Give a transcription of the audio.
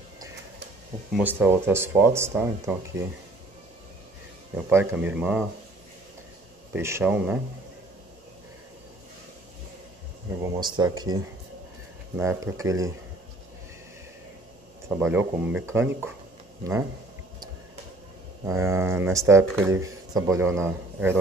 Vou mostrar outras fotos, tá? Então aqui meu pai com a minha irmã, Peixão, né? Eu vou mostrar aqui na época que ele trabalhou como mecânico, né? Nesta época ele trabalhou na